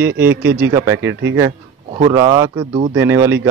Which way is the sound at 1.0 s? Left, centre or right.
Right.